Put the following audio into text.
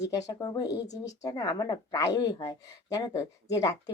জিজ্ঞাসা করবো। এই জিনিসটা না আমার না প্রায়ই হয়, জানো তো, যে রাত্রি।